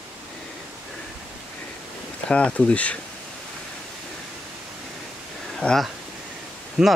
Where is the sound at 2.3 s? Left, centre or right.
Centre.